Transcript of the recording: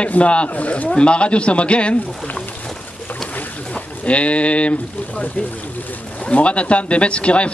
מהרדיוס המגן. מורד נתן באמת סקירה.